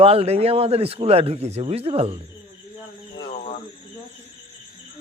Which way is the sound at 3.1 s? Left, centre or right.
Left.